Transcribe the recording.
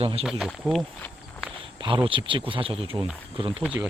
하셔도 좋고 바로 집 짓고 사셔도 좋은 그런 토지가.